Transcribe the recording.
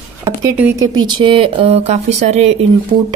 आपके टीवी के पीछे काफ़ी सारे इनपुट।